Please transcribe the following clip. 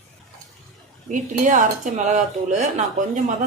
வீட்டிலேயே அரைச்ச மிளகாத்தூள் நான் கொஞ்சமாக தான்.